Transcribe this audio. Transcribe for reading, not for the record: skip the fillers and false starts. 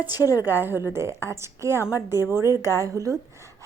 ছেলের গায়ে হলুদে। আজকে আমার দেবরের গায়ে হলুদ।